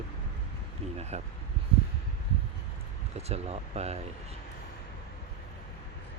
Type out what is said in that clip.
นี่นะครับ ก็จะเลาะไป